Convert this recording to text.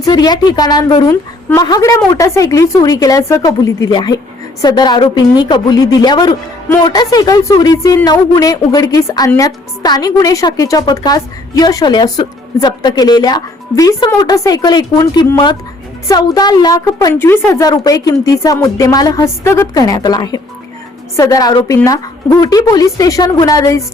या ठिकाणांवरून महागड्या मोटारसायकली चोरी केल्याचं कबुली दिले आहे. सदर आरोपींनी कबुली दिल्यावरून मोटारसायकल चोरीचे 9 गुन्हे उघडकीस आणण्यात स्थानिक गुन्हे शाखेच्या पथकास यश आले असून जप्त केलेल्या 20 मोटारसायकल एकूण किंमत 14,25,000 रुपये किमतीचा मुद्देमाल हस्तगत करण्यात आला आहे. सदर आरोपींना घोटी पोलीस स्टेशन गुन्हा.